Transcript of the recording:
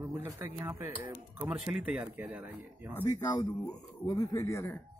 मुझे लगता है कि यहाँ पे कमर्शियली तैयार किया जा रहा है ये यहाँ। अभी का वो भी फेलियर है।